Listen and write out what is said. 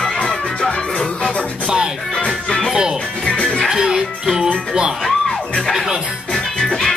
5, 4, 3, 2, 1. Close.